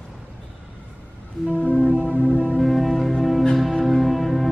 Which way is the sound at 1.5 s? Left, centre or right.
Left.